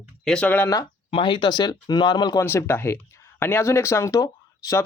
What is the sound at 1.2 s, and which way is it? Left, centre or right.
Speech, left.